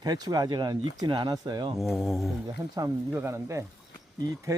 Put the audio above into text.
대추가 아직은 익지는 않았어요. 오. 이제 한참 익어가는데 이